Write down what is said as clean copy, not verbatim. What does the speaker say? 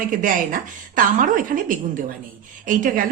অনেকে দেয় না, তা আমারও এখানে বেগুন দেওয়া নেই। এইটা গেল।